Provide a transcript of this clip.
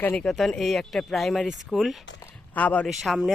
নিকেতন, এই একটা primary school, আবার ওই সামনে।